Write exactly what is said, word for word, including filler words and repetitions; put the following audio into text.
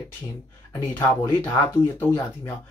ထင်အနေထားပေါ့လေ။ဒါကသူ့ရဲ့သုံးရာသီမြောက်။